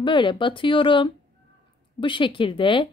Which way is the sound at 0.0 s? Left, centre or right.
Centre.